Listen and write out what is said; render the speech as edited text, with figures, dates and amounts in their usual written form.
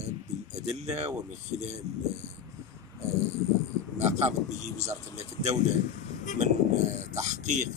بالأدلة ومن خلال ما قامت به وزارة أملاك الدولة من تحقيق.